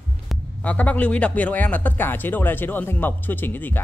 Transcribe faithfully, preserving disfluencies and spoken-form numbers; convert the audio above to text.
À, các bác lưu ý đặc biệt của em là tất cả chế độ này là chế độ âm thanh mộc, chưa chỉnh cái gì cả.